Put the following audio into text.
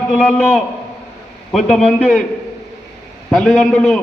విద్యార్థులలో కొంతమంది తల్లిదండ్రులు.